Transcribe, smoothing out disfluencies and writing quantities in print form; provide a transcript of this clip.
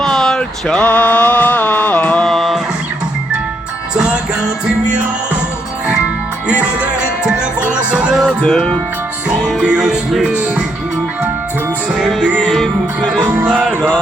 Var çok. Takatim yok. Yine de telefona sarıldım. Son bir özlüksün tüm sevdiğim kadınlardan.